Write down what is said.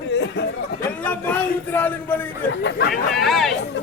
எல்லாம் மாவு ஊத்துற ஆளுங்க பழகுது. என்ன?